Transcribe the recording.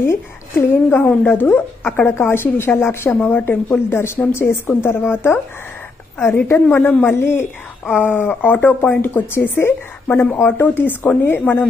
క్లీన్గా ఉండదు. అక్కడ కాశీ విశాలాక్షి అమ్మవారి టెంపుల్ దర్శనం చేసుకున్న తర్వాత రిటర్న్ మనం మళ్ళీ ఆటో పాయింట్కి వచ్చేసి మనం ఆటో తీసుకొని మనం.